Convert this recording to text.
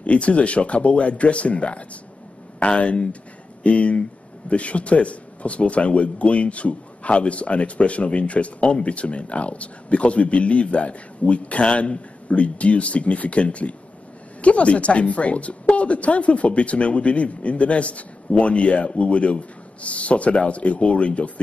It is a shocker, but we're addressing that. And in the shortest possible time, we're going to have an expression of interest on bitumen out because we believe that we can reduce significantly. Give us a time frame. Well, the time frame for bitumen, we believe in the next 1 year, we would have sorted out a whole range of things.